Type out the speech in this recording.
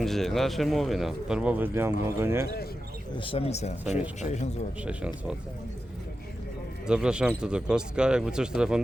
No ja się mówi, no. Perłowy w białym ogonie. Samica. Samiczka. 60 zł. 60 zł. Zapraszam tu do Kostka. Jakby coś telefon.